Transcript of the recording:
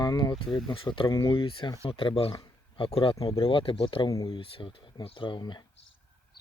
Ну, от видно, що травмуються. Ну, треба акуратно обривати, бо травмуються. От видно травми.